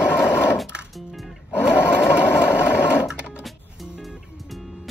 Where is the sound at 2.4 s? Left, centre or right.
Left.